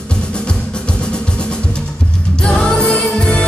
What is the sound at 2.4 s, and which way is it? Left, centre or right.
Music, centre.